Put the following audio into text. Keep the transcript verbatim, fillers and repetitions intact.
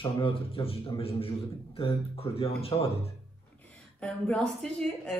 Şanoya Tirkiye jî em bêjin mijûl dibî, te Kurdiya wan çawa dît? Bi rastî jî.